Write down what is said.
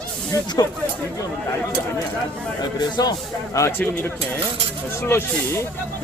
6.25 난리도 아니야. 그래서 지금 이렇게 슬러시.